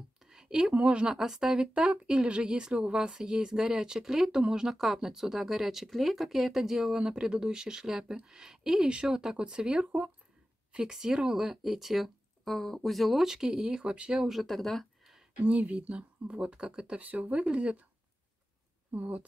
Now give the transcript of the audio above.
И можно оставить так, или же если у вас есть горячий клей, то можно капнуть сюда горячий клей, как я это делала на предыдущей шляпе. И еще вот так вот сверху фиксировала эти узелочки, и их вообще уже тогда не видно. Вот как это все выглядит. Вот.